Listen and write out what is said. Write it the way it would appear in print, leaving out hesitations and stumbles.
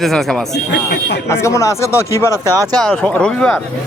আজকে মাছ আজকে মনে হয়, আজকে তো কি বার আজকে? আচ্ছা, রবিবার।